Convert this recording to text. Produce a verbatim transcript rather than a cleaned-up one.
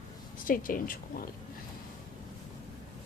Stitch చేయించుకోవాలి.